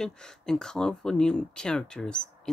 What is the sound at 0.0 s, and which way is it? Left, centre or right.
Speech, centre.